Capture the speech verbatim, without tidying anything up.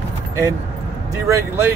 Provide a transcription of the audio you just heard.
And deregulation.